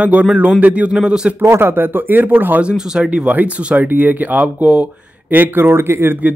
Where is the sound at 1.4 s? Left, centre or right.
Right.